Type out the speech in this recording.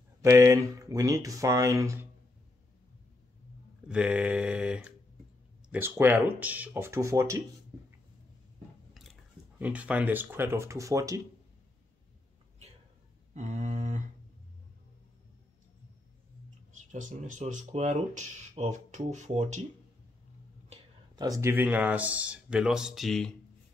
Then we need to find the square root of 240. We need to find the square root of 240. So square root of 240, that's giving us velocity.